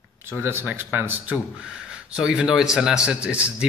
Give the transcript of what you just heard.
So that's an expense too. So even though it's an asset, it's